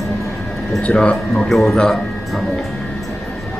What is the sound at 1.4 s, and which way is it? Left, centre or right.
Speech, centre.